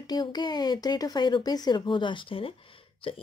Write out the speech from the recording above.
ಟ್ಯೂಬ್ಗೆ 3 to 5 rupees ಇರ್ಬೋದು ಅಷ್ಟೇ. So.